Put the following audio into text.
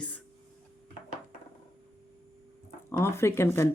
African country.